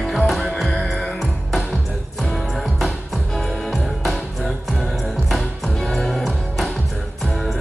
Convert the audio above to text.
Coming in.